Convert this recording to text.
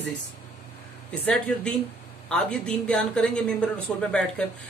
Is that your दीन? आप ये दीन बयान करेंगे मिंबर रसूल पे बैठकर?